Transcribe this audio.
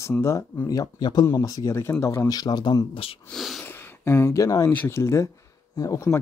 Aslında yapılmaması gereken davranışlardandır. Gene aynı şekilde okumak.